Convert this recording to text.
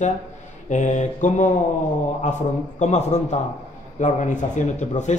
¿Cómo afronta la organización este proceso?